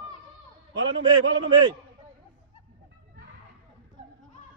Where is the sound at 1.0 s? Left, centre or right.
Centre.